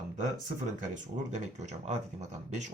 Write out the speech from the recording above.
Da 0'ın karesi olur. Demek ki hocam A dediğim adam 5.